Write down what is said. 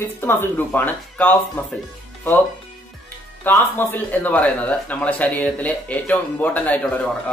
Fifth muscle ഗ്രൂപ്പാണ് calf muscle. അപ്പോൾ calf muscle എന്ന് പറയുന്നത് നമ്മുടെ ശരീരത്തിലെ ഏറ്റവും ഇമ്പോർട്ടന്റ് ആയിട്ടുള്ള ഒരു